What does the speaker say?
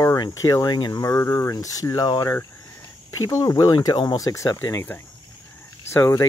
And killing and murder and slaughter, people are willing to almost accept anything. So they